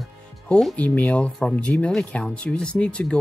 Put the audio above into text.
whole email from Gmail accounts, you just need to go